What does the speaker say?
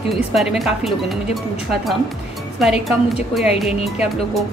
इस बारे में काफ़ी लोगों ने मुझे पूछा था, इस बारे का मुझे कोई आइडिया नहीं है कि आप लोगों।